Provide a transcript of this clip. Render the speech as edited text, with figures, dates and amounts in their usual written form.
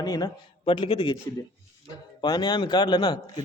पाणी ना बाटली किती घेतली ते पाणी आम्ही काढलं ना. ते.